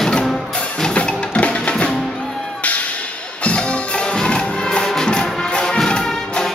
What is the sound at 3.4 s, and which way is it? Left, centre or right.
Music, left.